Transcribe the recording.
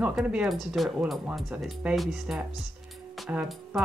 Not going to be able to do it all at once, and it's baby steps, but